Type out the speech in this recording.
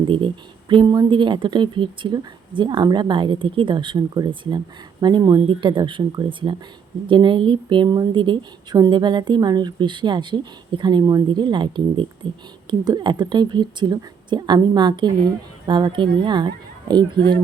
মন্দিরে। প্রেম মন্দিরে এতটাই ভিড় ছিল যে আমরা বাইরে থেকেই দর্শন করেছিলাম, মানে মন্দিরটা দর্শন করেছিলাম। জেনারেলি প্রেম মন্দিরে সন্ধেবেলাতেই মানুষ বেশি আসে এখানে মন্দিরে লাইটিং দেখতে, কিন্তু এতটাই ভিড় ছিল যে আমি মাকে নিয়ে বাবাকে নিয়ে আর এই ভিড়ের।